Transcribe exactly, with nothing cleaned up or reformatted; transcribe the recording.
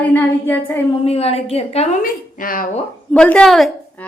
આવીને આવી ગયા છે મમ્મી વાળે ઘેર. કા મમ્મી? હા હો. બોલ દે હવે.